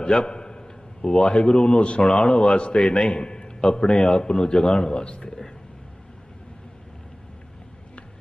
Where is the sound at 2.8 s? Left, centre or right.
Left.